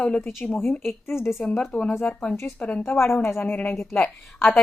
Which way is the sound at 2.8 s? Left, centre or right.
Left.